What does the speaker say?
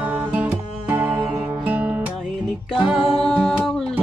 At dahil ikaw.